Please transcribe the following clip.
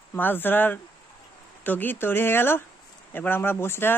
মাছ ধরার তগি তৈরি হয়ে গেল। এবার আমরা বসিটা।